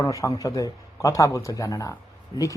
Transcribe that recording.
সংসদে কথা বলতে জানে না। লিখিত।